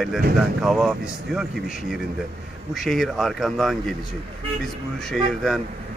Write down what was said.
Şairlerinden Kavafis diyor ki bir şiirinde, bu şehir arkandan gelecek. Biz bu şehirden